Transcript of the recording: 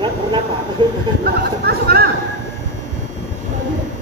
Kenapa? Masuk ka na.